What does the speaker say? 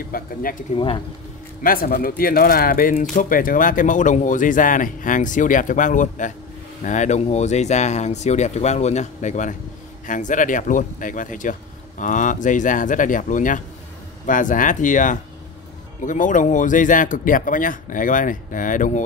Và cân nhắc trước khi mua hàng. Mã sản phẩm đầu tiên đó là bên shop về cho các bác cái mẫu đồng hồ dây da này, hàng siêu đẹp cho các bác luôn. Đây. Đấy, đồng hồ dây da hàng siêu đẹp cho các bác luôn nhá. Đây các bác này, hàng rất là đẹp luôn. Đây các bác thấy chưa? Đó, dây da rất là đẹp luôn nhá. Và giá thì một cái mẫu đồng hồ dây da cực đẹp các bác nhá. Đấy các bác này, đấy, đồng hồ.